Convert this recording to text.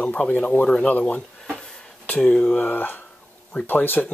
I'm probably going to order another one to replace it.